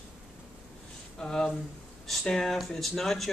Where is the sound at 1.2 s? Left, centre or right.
Centre.